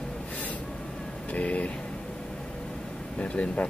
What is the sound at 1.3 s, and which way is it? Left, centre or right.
Speech, left.